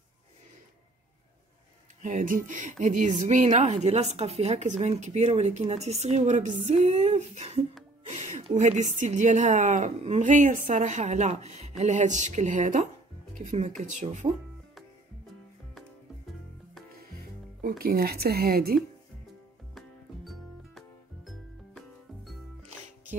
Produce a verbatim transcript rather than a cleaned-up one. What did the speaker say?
هادي هادي زوينة، هادي لاصقه فيها كتبان كبيرة ولكن هادي صغيرة بزاف. وهادي style ديالها مغير الصراحة على على هاد الشكل هذا كيف ما كتشوفوا. وكاينه حتى هادي.